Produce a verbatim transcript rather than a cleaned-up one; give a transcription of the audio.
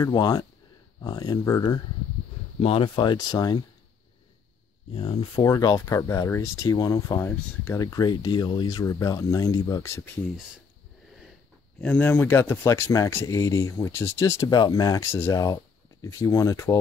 Watt uh, inverter, modified sign, and four golf cart batteries, T one oh fives. Got a great deal. These were about ninety bucks a piece. And then we got the FlexMax eighty, which is just about maxes out. If you want a twelve